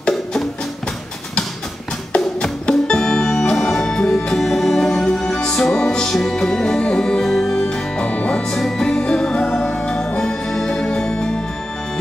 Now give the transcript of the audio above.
Heartbreaking, soul shaking. I want to be around you.